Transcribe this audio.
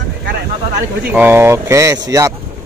Karek noto tali goji. Oke, siap.